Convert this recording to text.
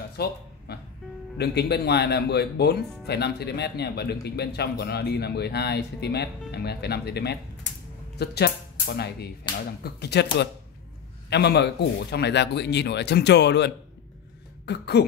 Xốp. Đường kính bên ngoài là 14,5 cm nha, và đường kính bên trong của nó đi là 12 cm, 12,5 cm. Rất chất, con này thì phải nói rằng cực kỳ chất luôn. Em mở cái củ trong này ra quý vị nhìn gọi là châm trồ luôn, cực khủng.